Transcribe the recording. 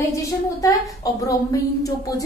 होता है और ब्रोमीन जो